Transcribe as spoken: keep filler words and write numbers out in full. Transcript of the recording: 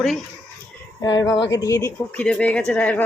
রায়ের বাবাকে দিয়ে দিই, খুব খিদে পেয়ে গেছে রায়ের বাবা।